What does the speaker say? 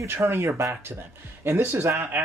Turning your back to them. And this is